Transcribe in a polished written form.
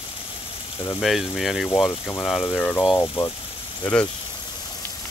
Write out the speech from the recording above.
It amazes me any water's coming out of there at all, but it is.